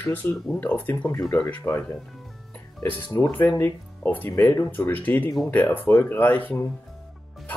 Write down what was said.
Schlüssel und auf dem Computer gespeichert. Es ist notwendig, auf die Meldung zur Bestätigung der erfolgreichen